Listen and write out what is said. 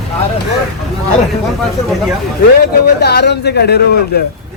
ए, ते बोलते आराम से खडे रहो बोलते.